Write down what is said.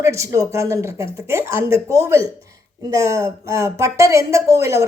அடிச்சுட்டு உக்காந்துன்னு இருக்கிறதுக்கு அந்த கோவில், இந்த பட்டர் எந்த கோவில் அவர்